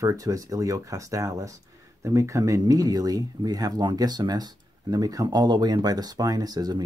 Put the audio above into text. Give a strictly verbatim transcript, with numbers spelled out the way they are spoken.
Referred to as iliocostalis. Then we come in medially and we have longissimus, and then we come all the way in by the spinuses and we